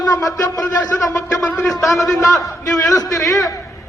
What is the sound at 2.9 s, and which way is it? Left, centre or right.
Speech, left.